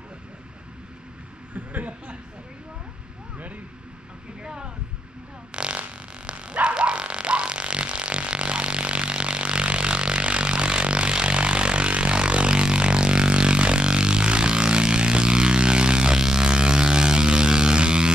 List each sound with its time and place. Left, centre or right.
1.5 s speech: right
4.4 s a sound: right
5.5 s dog: right
10.5 s music: right